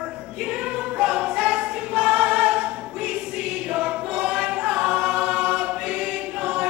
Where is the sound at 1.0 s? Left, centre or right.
Right.